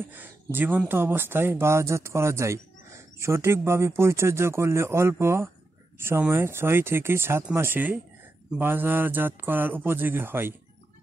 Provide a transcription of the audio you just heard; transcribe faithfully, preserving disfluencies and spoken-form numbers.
জীবন্ত অবস্থায় বাজারজাত করা যায়। সঠিকভাবে পরিচর্যা করলে অল্প সময়ে ছয় থেকে সাত মাসে বাজারজাত করার উপযোগী হয়।